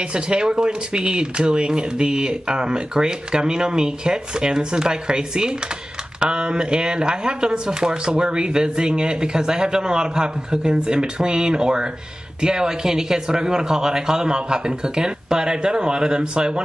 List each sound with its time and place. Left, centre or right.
0.1 s speech: right